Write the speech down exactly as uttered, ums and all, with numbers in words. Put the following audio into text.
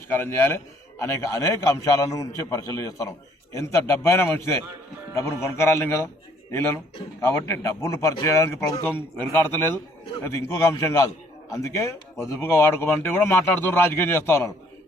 పరిష్కారం చేయాలి. అనేక అనేక అంశాలను గురించి పరిశీలన చేస్తున్నాం. ఎంత డబ్బైనా మంచిదే, డబ్బును కొనుక్కరాలేం కదా నీళ్ళను. కాబట్టి డబ్బులు పరిచయడానికి ప్రభుత్వం వెనుకాడతలేదు, అది ఇంకొక అంశం కాదు. అందుకే పొదుపుగా వాడుకోమంటే కూడా మాట్లాడుతున్నారు, రాజకీయం చేస్తా ఉన్నారు.